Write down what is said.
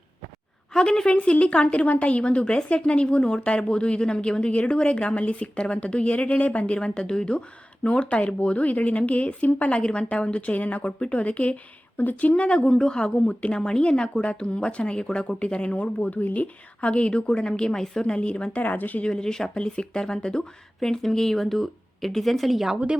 ಹಾಗೆಯೇ ಫ್ರೆಂಡ್ಸ್, ಇಲ್ಲಿ ಕಾಣ್ತಿರುವಂಥ ಈ ಒಂದು ಬ್ರೇಸ್ಲೆಟ್ನ ನೀವು ನೋಡ್ತಾ ಇರ್ಬೋದು. ಇದು ನಮಗೆ ಒಂದು 2.5 ಗ್ರಾಮಲ್ಲಿ ಸಿಗ್ತಾ ಇರುವಂಥದ್ದು, ಎರಡೆಳೆ ಬಂದಿರುವಂಥದ್ದು ಇದು ನೋಡ್ತಾ ಇರ್ಬೋದು. ಇದರಲ್ಲಿ ನಮಗೆ ಸಿಂಪಲ್ ಆಗಿರುವಂಥ ಒಂದು ಚೈನನ್ನು ಕೊಟ್ಬಿಟ್ಟು ಅದಕ್ಕೆ ಒಂದು ಚಿನ್ನದ ಗುಂಡು ಹಾಗೂ ಮುತ್ತಿನ ಮಣಿಯನ್ನು ಕೂಡ ತುಂಬ ಚೆನ್ನಾಗಿ ಕೂಡ ಕೊಟ್ಟಿದ್ದಾರೆ, ನೋಡ್ಬೋದು ಇಲ್ಲಿ. ಹಾಗೆ ಇದು ಕೂಡ ನಮಗೆ ಮೈಸೂರಿನಲ್ಲಿ ಇರುವಂಥ ರಾಜಶ್ರೀ ಜ್ಯುವೆಲರಿ ಶಾಪಲ್ಲಿ ಸಿಗ್ತಾ ಇರುವಂಥದ್ದು. ಫ್ರೆಂಡ್ಸ್, ನಿಮಗೆ ಈ ಒಂದು ಡಿಸೈನ್ಸಲ್ಲಿ ಯಾವುದೇ